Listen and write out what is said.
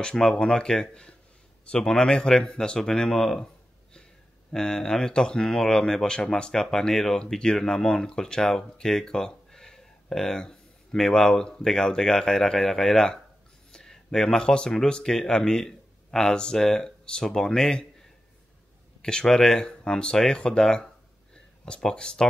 شما افغانا که صبحانه می‌خوریم، در صبحانه ما همین تخم مرغ می باشه، مسکه، پنیر و بگیر و نمان، کلچه و کیک و میوه و دیگه و دیگه غیره غیره غیره. دیگه من خواستم امروز که امی از صبحانه کشور همسایه خود از پاکستان.